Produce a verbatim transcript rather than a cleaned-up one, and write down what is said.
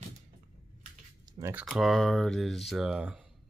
Next card is uh,